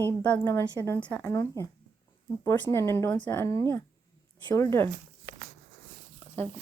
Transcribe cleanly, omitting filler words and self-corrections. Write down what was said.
Bag naman siya doon sa ano niya. Yung purse niya nandoon sa ano niya, shoulder. Sabi